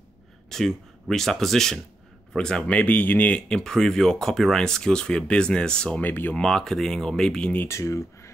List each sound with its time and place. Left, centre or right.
0.5 s speech: centre
2.8 s speech: left
3.4 s speech: centre
5.9 s speech: left
6.3 s speech: centre
7.6 s speech: left